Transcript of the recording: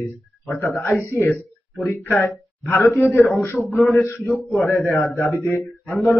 অর্থাৎ আইসিএস পরীক্ষায় ভারতীয়দের অংশগ্রহণের সুযোগ করে দেওয়ার দাবিতে আন্দোলন।